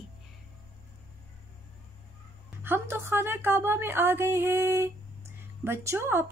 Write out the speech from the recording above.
हम तो खाना काबा में आ गए हैं। बच्चों, आप।